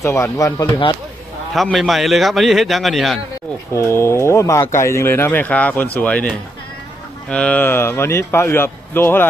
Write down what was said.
สวรรค์วันพฤหัสทำใหม่ๆเลยครับอันนี้เฮ็ดยังอันนี้ฮันโอ้โห มาไกลจังเลยนะแม่ค้าคนสวยนี่ เออวันนี้ปลาเอือบโลเท่าไหร่